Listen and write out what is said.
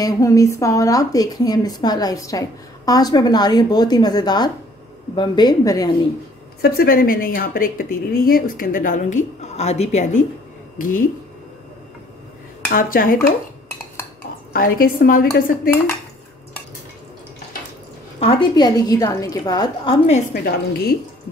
मैं हूँ मिसबा और आप देख रहे हैं मिसबा लाइफस्टाइल। आज मैं बना रही हूँ बहुत ही मज़ेदार बम्बे बिरयानी। सबसे पहले मैंने यहाँ पर एक पतीली ली है, उसके अंदर डालूंगी आधी प्याली घी। आप चाहे तो ऑयल का इस्तेमाल भी कर सकते हैं। आधी प्याली घी डालने के बाद अब मैं इसमें डालूंगी।